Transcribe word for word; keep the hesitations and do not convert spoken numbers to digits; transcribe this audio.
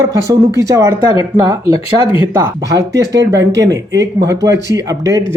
फसवणुकीच्या वाढत्या घटना लक्षात घेता भारतीय स्टेट बँकेने एक महत्वाची अपडेट.